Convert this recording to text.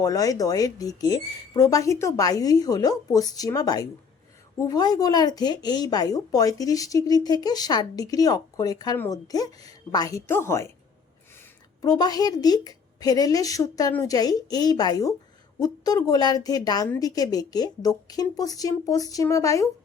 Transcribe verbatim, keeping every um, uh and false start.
বলয়দ্বয়ের দিকে প্রবাহিত বায়ুই হল পশ্চিমা বায়ু। উভয় গোলার্ধে এই বায়ু পঁয়ত্রিশ ডিগ্রি থেকে ষাট ডিগ্রি অক্ষরেখার মধ্যে বাহিত হয়। প্রবাহের দিক ফেরেলের সূত্রানুযায়ী এই বায়ু উত্তর গোলার্ধে ডান দিকে বেঁকে দক্ষিণ পশ্চিম পশ্চিমা বায়ু।